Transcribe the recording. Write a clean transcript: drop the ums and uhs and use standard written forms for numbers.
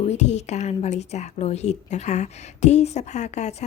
วิธีการบริจาคโลหิตนะคะ ที่สภากาชา